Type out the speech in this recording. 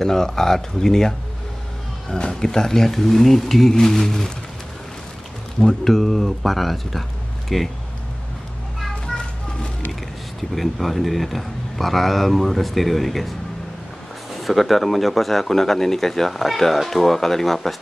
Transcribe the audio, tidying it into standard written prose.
Channel Art ini ya. Kita lihat dulu ini di mode paralel sudah. Oke, ini guys, di bagian bawah sendiri ada paralel mode stereo ini guys. Sekedar mencoba saya gunakan ini guys ya, ada 2x15.